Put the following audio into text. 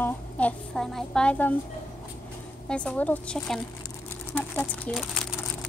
If I might buy them. There's a little chicken. That's cute.